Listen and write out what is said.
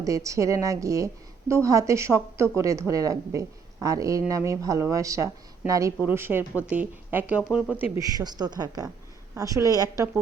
ছেড়ে না গিয়ে দু হাতে শক্ত করে ধরে রাখবে। আর এর নামই ভালোবাসা। নারী পুরুষের প্রতি একে অপরের প্রতি বিশ্বস্ত থাকা। আসলে একটা।